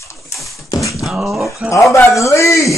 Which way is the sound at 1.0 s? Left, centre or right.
Centre.